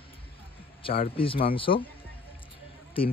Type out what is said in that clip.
4 piece মাংস, 3।